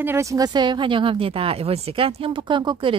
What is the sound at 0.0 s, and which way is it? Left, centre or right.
Speech, centre.